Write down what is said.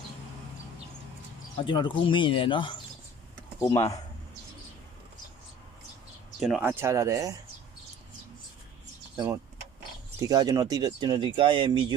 ကျွန်တော်တခုမေးနေတယ်နော်။ဟိုမှာကျွန်တော်အားချထားတယ်။ဒါမှဒီကကျွန်တော်တိကျွန်တော်ဒီကားရဲ့မီဂျ